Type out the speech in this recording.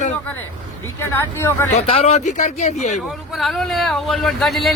કરે detain RTO કરે. તો તારો અધિકાર ક્યાંથી આવ્યો? રોડ ઉપર હાલો ને, ઓવરલોડ ગાડી લઈને.